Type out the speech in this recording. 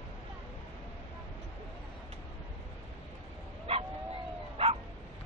(no speech)